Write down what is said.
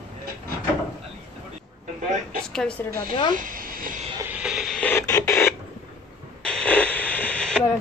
Skal jeg vise dere radioen? Bare.